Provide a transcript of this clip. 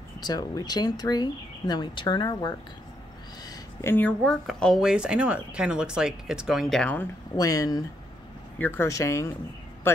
So we chain 3 and then we turn our work. And your work always, I know it kind of looks like it's going down when you're crocheting, but